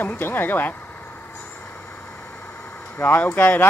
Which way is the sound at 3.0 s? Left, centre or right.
Left.